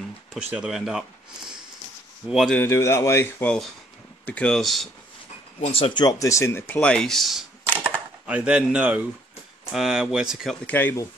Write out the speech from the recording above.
Push the other end up. Why did I do it that way? Well, because once I've dropped this into place, I then know where to cut the cable.